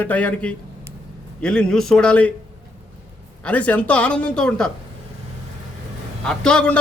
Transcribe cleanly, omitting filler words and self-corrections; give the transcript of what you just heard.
టయానికి వెళ్ళి న్యూస్ చూడాలి అనేసి ఎంతో ఆనందంతో ఉంటారు. అట్లాగుండా.